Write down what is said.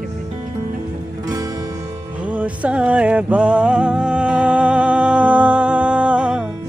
हो साहिबा।